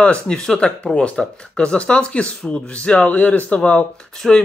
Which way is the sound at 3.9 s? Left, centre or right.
Centre.